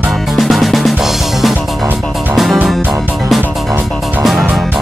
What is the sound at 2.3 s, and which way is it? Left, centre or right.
Music, centre.